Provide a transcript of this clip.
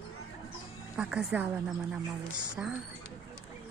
Показала нам она малыша.